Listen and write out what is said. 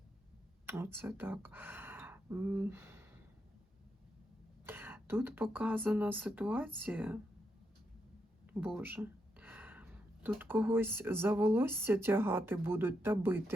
Оце так. Тут показана ситуація. Боже. Тут когось за волосся тягати будуть та бити.